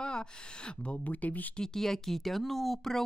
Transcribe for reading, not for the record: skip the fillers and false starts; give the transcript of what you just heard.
Bobutė vištytei akytę nuprausė.